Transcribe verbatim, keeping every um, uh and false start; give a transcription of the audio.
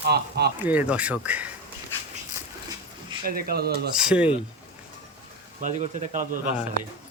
এ দর্শক, এই যে কালো দোয়াজ বাচ্চা। সেই বাজি করছে, এটা কালো দোয়াজ বাচ্চা ভাই।